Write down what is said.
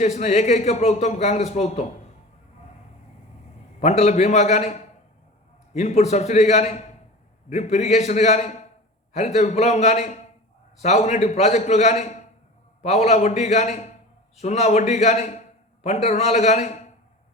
చేసిన ఏకైక ప్రభుత్వం కాంగ్రెస్ ప్రభుత్వం. పంటల బీమా కానీ, ఇన్పుట్ సబ్సిడీ కానీ, డ్రిప్ ఇరిగేషన్ కానీ, హరిత విప్లవం కానీ, సాగునీటి ప్రాజెక్టులు కానీ, పావులా వడ్డీ కానీ, సున్నా వడ్డీ కానీ, పంట రుణాలు కానీ.